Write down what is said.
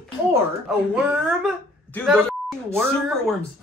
Or a worm? Dude, those are super worms.